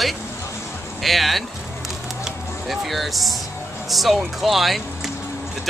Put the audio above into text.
And if you're so inclined, the